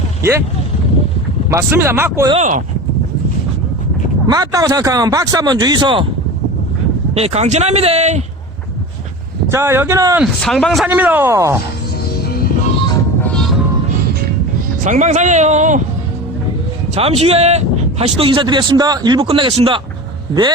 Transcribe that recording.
예? 맞습니다. 맞고요. 맞다고 생각하면 박수 한번 주이소. 예, 강진합니다. 자, 여기는 상방산입니다. 상방산이에요. 잠시 후에 다시 또 인사드리겠습니다. 1부 끝나겠습니다. 네.